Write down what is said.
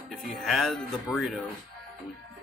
If you had the burrito,